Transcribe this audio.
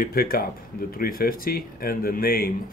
We pick up the 350 and the name.